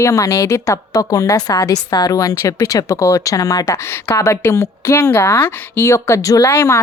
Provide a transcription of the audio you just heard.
అనేది తప్పకుండా సాధిస్తారు అని చెప్పి చెప్పుకోవచ్చు అనమాట. కాబట్టి ముఖ్యంగా ఈ యొక్క జూలై